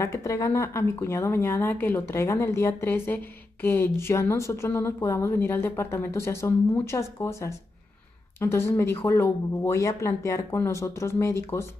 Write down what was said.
Que traigan a mi cuñado mañana, que lo traigan el día 13, que ya nosotros no nos podamos venir al departamento, o sea, son muchas cosas. Entonces me dijo, lo voy a plantear con los otros médicos.